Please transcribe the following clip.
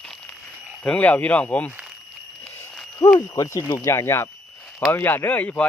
ถึงแล้วพี่น้องผม เฮ้ย ขนคิงลุกยากๆ ขออนุญาตเด้ออีพ่อ